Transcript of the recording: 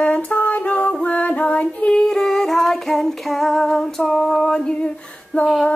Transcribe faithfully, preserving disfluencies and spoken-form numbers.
I know when I need it, I can count on you. Love.